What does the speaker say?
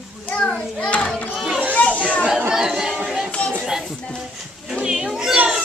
We wish.